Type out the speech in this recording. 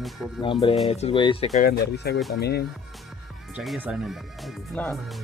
No, hombre, estos güeyes se cagan de risa, güey, también. Ya que ya saben en verdad, güey. No.